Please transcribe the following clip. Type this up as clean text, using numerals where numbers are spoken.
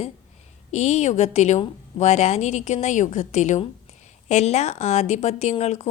ഈ യുഗത്തിലും വരാനിരിക്കുന്ന യുഗത്തിലും എല്ലാ ആധിപത്യങ്ങൾക്കും.